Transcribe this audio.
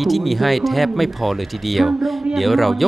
ที่มีให้แทบไม่พอเลยทีเดียว เดี๋ยวเรายก